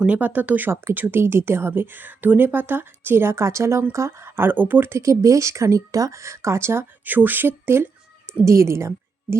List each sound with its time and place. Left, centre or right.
0.0 s speech: centre; by 8.9 s right